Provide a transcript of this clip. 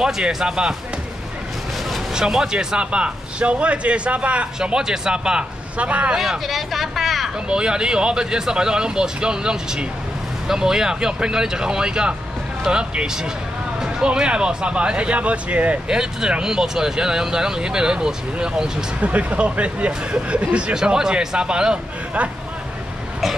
我一个300，上尾一个300，上尾一个300，上尾一个300， 300，一个300。敢无影？你有我买一个300，拢无饲，拢是饲，敢无影？去予骗到你食较欢喜甲，当了假死。我有欲爱无300？哎，遮无饲的。欸，这个人拢无出来，就是按呢，毋知拢是去买落去无饲，你枉死。靠边上尾一个300咯。来。